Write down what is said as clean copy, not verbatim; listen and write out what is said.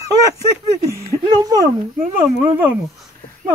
Nos vamos, nos vamos, nos vamos.